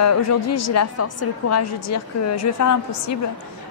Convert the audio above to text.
Aujourd'hui, j'ai la force et le courage de dire que je vais faire l'impossible.